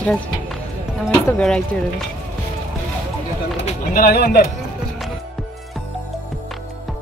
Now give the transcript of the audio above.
यस्तो भेराइटीहरू। अंदर आ जाओ, अंदर।